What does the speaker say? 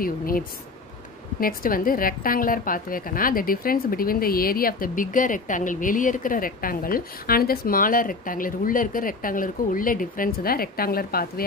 Units. Next வந்து rectangular பாத்வேக்கனா the difference between the area of the bigger rectangle, வெளியே இருக்கிற rectangle and the smaller rectangle, உள்ள இருக்கிற ரெக்டாங்குலருக்கு உள்ள டிஃப்ரென்ஸ் தான் ரெக்டாங்குலர் பாத்வே.